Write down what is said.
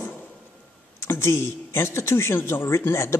The institutions are written at the